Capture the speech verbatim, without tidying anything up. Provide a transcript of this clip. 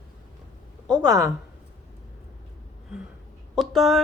오가. 옷돌.